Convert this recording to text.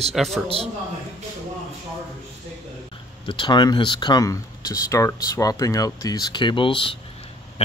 Efforts. The time has come to start swapping out these cables.